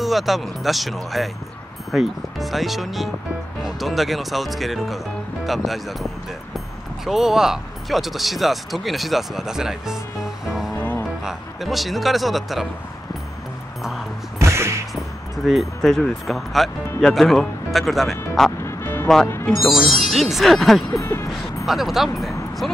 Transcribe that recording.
は多分ダッシュの方が早いんで、はい。最初にもうどんだけの差をつけれるかが多分大事だと思うんで、今日はちょっとシザース、得意のシザースは出せないです。はい。でもし抜かれそうだったらもうタックルいきます。それ大丈夫ですか？はい。やっても。タックルダメ。あ、まあいいと思います。いいんですか？はい。まあでも多分ね、その